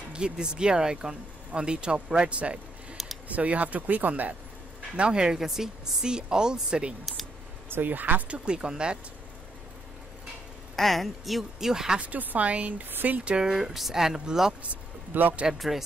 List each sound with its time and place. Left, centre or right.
0.1 s speech: right
4.9 s a woman's voice: right
7.7 s speech: right
8.3 s a woman's voice: right
10.8 s speech: centre
11.7 s speech: centre
12.0 s speech: right
13.2 s speech: right
15.1 s speech: right
15.5 s speech: centre